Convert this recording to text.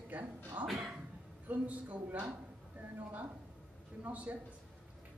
Ja. Grundskola, några. Gymnasiet.